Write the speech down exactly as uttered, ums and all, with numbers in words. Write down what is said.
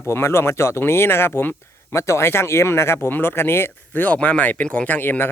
ผมมาร่วมกันเจาะตรงนี้นะครับผมมาเจาะให้ช่างเอ็มนะครับผมรถคันนี้ซื้อออกมาใหม่เป็นของช่างเอ็มนะครับ